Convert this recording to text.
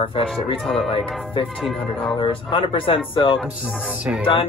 Farfetched. It retailed at like $1,500, 100% silk. This is insane. Done.